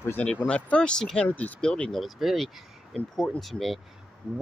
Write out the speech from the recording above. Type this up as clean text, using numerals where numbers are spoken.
Presented. When I first encountered this building, though, it was very important to me.